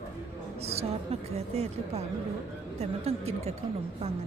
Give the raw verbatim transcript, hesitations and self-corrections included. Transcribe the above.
ซอสมะเขือเทศหรือเปล่าไม่รู้ แต่มันต้องกินกับขนมปัง.